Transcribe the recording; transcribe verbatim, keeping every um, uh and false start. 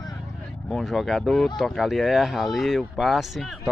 Bom jogador, toca ali, erra ali o passe.